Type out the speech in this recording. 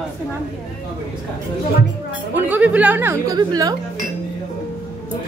उनको भी बुलाओ ना, उनको भी बुलाओ।